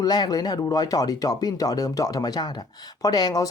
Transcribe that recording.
แรกเลยนะดูรอยเจาะดิเจาะปิ้นเจาะเดิมเจาะธรรมชาติอ่ะพ่อแดงเอา